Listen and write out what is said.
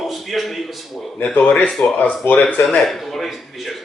Успешно их освоил. Не товариство, а збори акціонерів. Товариство, ще раз.